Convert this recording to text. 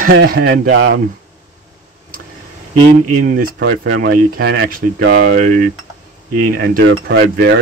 And in this ProFirmware, you can actually go in and do a probe